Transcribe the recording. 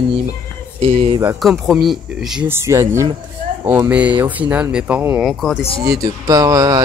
Nîmes. Et bah comme promis, je suis à Nîmes. Mais au final, mes parents ont encore décidé de pas.